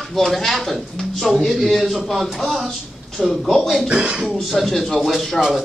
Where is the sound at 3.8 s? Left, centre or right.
Right.